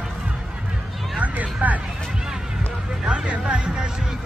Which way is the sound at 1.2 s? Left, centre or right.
Right.